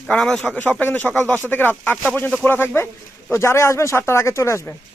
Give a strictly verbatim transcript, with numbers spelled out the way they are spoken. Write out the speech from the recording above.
কারণ আমাদের সক- শপটা কিন্তু সকাল দশটা থেকে রাত আটটা পর্যন্ত খোলা থাকবে। তো যারাই আসবেন, সাতটার আগে চলে আসবেন।